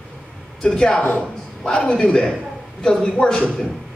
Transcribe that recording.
To the Cowboys. Why do we do that? Because we worship them.